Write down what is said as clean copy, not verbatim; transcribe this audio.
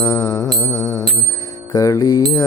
കളിയ.